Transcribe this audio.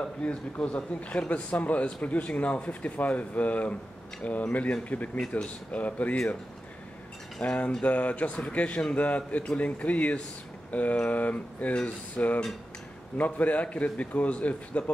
Please, because I think Khirbet Samra is producing now 55 million cubic meters per year. And justification that it will increase is not very accurate, because if the